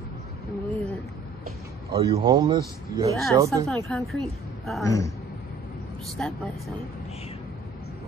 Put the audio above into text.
I believe it. Are you homeless? Do you have shelter? I slept on a concrete step last night.